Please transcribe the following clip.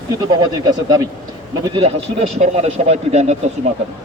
কিন্তু বাবাজির কাছে দাবি, নবীজির হাসুলের সম্মানে সবাই একটু ডান হাতটা চুমা করেন।